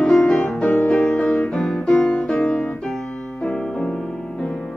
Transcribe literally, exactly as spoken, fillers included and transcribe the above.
(no speech)